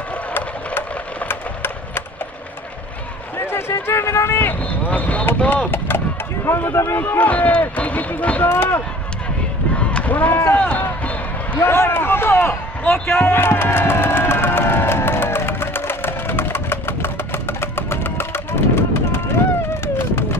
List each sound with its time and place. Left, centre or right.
0.7 s a sound: left
3.3 s run: left
4.6 s speech: left
5.7 s speech: left
7.0 s speech: left
8.5 s speech: left
9.8 s a sound: centre
10.5 s speech: left
10.8 s basketball bounce: left
11.6 s speech: left
12.9 s speech: centre
13.2 s crowd: left